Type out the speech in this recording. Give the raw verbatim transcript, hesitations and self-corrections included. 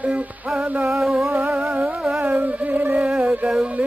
اصحى العوازل يا.